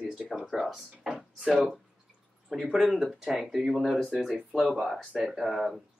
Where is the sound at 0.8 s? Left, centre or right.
Centre.